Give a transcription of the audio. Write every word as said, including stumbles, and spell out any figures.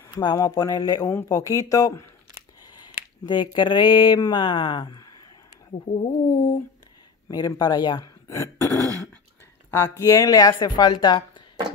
Vamos a ponerle un poquito de crema. Uh, uh, uh. Miren para allá. ¿A quién le hace falta?